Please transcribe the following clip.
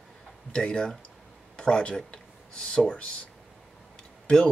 Data, project, source.